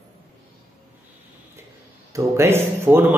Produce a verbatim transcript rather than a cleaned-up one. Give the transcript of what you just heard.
तो guys, phone.